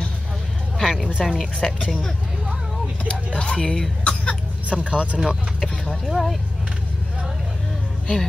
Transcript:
Apparently it was only accepting a few, some cards and not every card. You're right. Anyway,